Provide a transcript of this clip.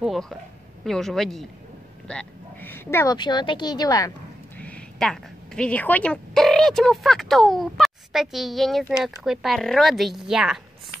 Плохо. Мне уже водить. Да. Да, в общем, вот такие дела. Так, переходим к третьему факту. Кстати, я не знаю, какой породы я.